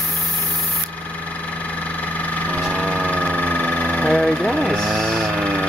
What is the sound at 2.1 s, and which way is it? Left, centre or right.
Engine, left.